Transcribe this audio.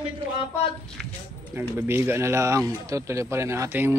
Metro 4. Nagbibiga na lang. Ito, tuloy pa rin ang ating